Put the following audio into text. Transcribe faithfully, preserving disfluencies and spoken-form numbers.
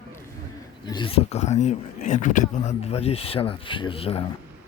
Wiecie co, kochani, ja tutaj ponad dwadzieścia lat przyjeżdżałem.